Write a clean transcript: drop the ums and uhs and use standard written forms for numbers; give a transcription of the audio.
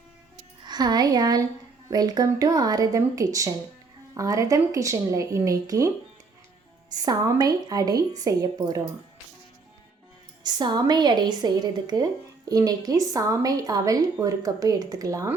Hi all, welcome to Aaratham kitchen. Aaratham கிச்சனில் இன்னைக்கு சாமை அடை செய்ய போகிறோம். சாமை அடை செய்கிறதுக்கு இன்றைக்கி சாமை அவல் ஒரு கப்பு எடுத்துக்கலாம்.